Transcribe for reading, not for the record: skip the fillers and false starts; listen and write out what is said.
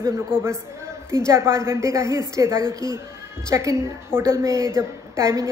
हम लोग को बस 3-4-5 घंटे का ही स्टे था, क्योंकि check in hotel में जब टाइमिंग है।